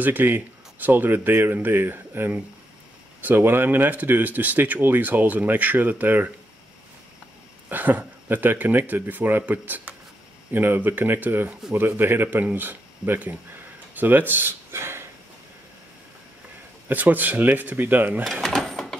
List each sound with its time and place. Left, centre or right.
0.0 s speech: right
7.7 s speech: right
16.9 s speech: right
18.2 s cash register: centre